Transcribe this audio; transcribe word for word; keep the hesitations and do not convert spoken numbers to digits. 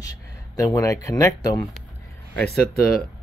Then when I connect them, I set the